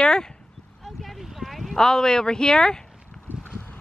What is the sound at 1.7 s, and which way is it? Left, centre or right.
Speech, centre.